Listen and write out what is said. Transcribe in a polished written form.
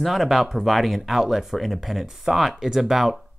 Not about providing an outlet for independent thought, it's about